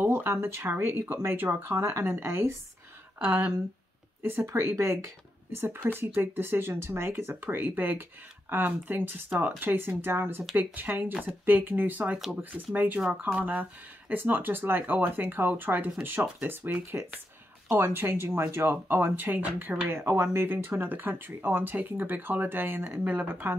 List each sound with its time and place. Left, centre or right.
0.0 s speech: right
4.5 s speech: right
17.6 s speech: right
19.9 s speech: right